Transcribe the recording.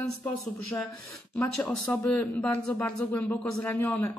Sposób, że macie osoby bardzo, bardzo głęboko zranione.